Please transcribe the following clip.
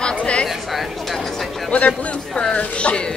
Today? Well, they're blue fur shoes.